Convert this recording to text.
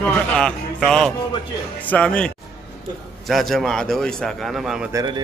تەواو سامی. جا جەماعەتەوەی ساکانە مامە دەرە.